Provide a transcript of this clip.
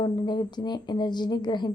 ఉండే నెగిటివ్ ఎనర్జీని గ్రహించ.